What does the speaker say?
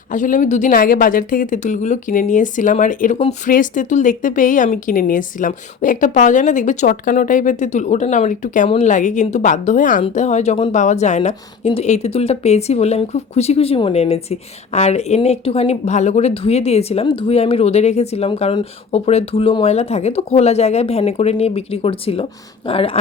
আসলে আমি দুদিন আগে বাজার থেকে তেঁতুলগুলো কিনে নিয়ে এসেছিলাম, আর এরকম ফ্রেশ তেঁতুল দেখতে পেয়েই আমি কিনে নিয়ে এসেছিলাম। ওই একটা পাওয়া যায় না দেখবে চটকানো টাইপের তেঁতুল, ওটা না আমার একটু কেমন লাগে, কিন্তু বাধ্য হয়ে আনতে হয় যখন পাওয়া যায় না। কিন্তু এই তেঁতুলটা পেয়েছি বলে আমি খুব খুশি খুশি মনে এনেছি। আর এনে একটুখানি ভালো করে ধুয়ে দিয়েছিলাম, ধুয়ে আমি রোদে রেখেছিলাম, কারণ ওপরে ধুলো ময়লা থাকে, তো খোলা জায়গায় ভ্যানে করে নিয়ে বিক্রি করছিল। আর